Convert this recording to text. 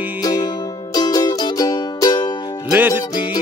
Let it be.